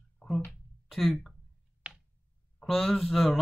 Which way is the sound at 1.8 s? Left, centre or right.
Centre.